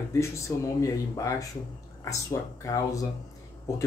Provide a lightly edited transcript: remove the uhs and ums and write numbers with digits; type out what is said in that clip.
Deixa o seu nome aí embaixo, a sua causa, porque